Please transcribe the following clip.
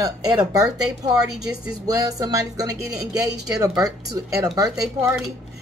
At a birthday party just as well. Somebody's going to get engaged at a birthday party.